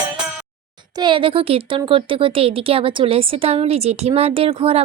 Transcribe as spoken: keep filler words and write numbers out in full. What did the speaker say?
তো এরা দেখো কীর্তন করতে করতে এদিকে আবার চলে এসেছে। তো আমি বলি জেঠিমাদের ঘর।